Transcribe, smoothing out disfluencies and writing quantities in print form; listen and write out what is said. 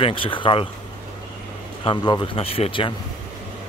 Większych hal handlowych na świecie.